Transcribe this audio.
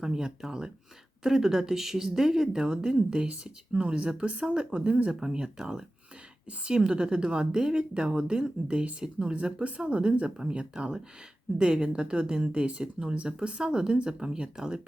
Запам'ятали. 3 додати 6 – 9, да 1 – 10. 0 записали, 1 запам'ятали. 7 додати 2 – 9, да 1 – 10. 0 записали, 1 запам'ятали. 9 додати 1 – 10, 0 записали, 1 запам'ятали.